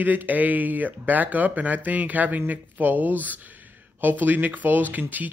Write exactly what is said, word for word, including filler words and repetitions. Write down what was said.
A backup, and I think having Nick Foles, hopefully Nick Foles can teach.